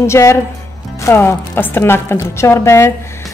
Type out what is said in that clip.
Ginger, păstrânac pentru ciorbe.